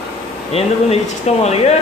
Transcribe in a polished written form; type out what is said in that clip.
Endi buni ichki tomoniga.